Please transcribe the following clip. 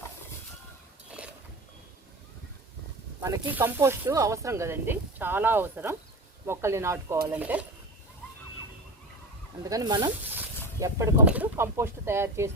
మనకి కంపోస్టు అవసరం కదండి, చాలా అవసరం మొక్కల్ని నాటుకోవాలంటే. అందుకని మనం ఎప్పటికప్పుడు కంపోస్ట్ తయారు చేసి.